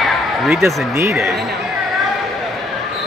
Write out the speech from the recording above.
Reed doesn't need it. I know.